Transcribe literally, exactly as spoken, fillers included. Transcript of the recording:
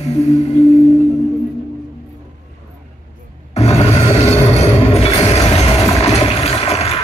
(no speech)